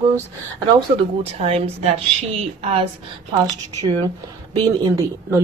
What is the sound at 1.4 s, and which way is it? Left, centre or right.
Speech, right.